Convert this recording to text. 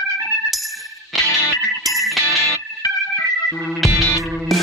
(no speech)